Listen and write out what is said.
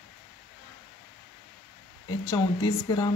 ये 34 ग्राम।